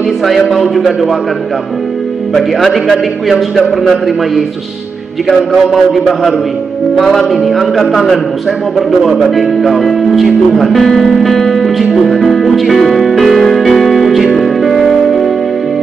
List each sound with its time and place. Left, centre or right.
0.2 s speech: centre
2.3 s speech: centre
5.7 s speech: centre
11.9 s music: centre